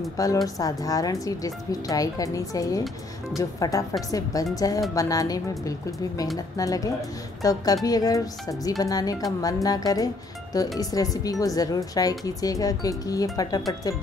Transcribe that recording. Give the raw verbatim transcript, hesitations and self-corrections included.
Simple और साधारण सी dish भी ट्राई करनी चाहिए जो फटाफट से बन जाए और बनाने में बिल्कुल भी मेहनत ना लगे। तो कभी अगर सब्ज़ी बनाने का मन ना करे तो इस रेसिपी को ज़रूर ट्राई कीजिएगा, क्योंकि ये फटाफट से।